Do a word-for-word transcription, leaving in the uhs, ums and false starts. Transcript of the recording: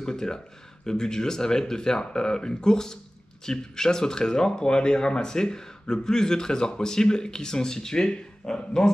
Côté-là. Le but du jeu, ça va être de faire euh, une course type chasse au trésor pour aller ramasser le plus de trésors possible qui sont situés euh, dans